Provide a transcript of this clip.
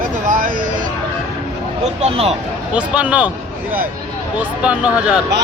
55। 55? 55,000।